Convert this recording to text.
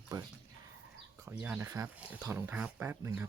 เปิด ขออนุญาตนะครับเดี๋ยวถอดรองเท้าแป๊บหนึ่งครับ